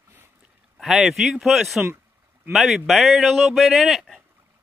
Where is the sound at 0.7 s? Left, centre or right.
Centre.